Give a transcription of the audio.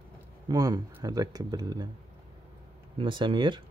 المهم هنركب المسامير.